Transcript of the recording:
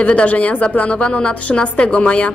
Wydarzenia zaplanowano na 13 maja.